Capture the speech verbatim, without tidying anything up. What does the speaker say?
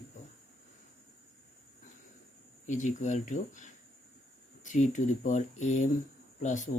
Is equal to three to the power m plus.